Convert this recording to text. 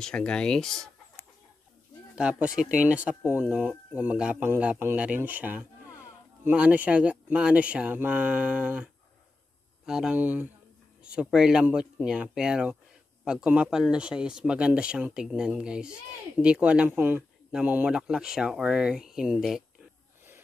Siya, guys. Tapos ito yung nasa puno, gumagapang-gapang na rin siya. Maano siya, parang super lambot niya, pero pag kumapal na siya is maganda siyang tignan, guys. Hindi ko alam kung namumulaklak siya or hindi.